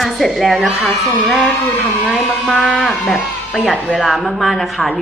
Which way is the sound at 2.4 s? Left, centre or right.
Centre.